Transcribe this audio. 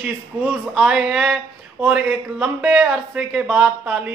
Schools आए हैं और एक लंबे अरसे के बाद।